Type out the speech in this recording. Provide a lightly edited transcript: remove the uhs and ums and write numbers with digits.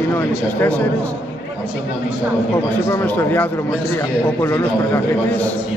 Στις 4, όπως είπαμε, στο διάδρομο 3 ο Πολωνός πρωταθλητής.